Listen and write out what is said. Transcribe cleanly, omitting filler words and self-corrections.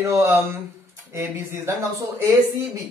ABC is done now. So ACB.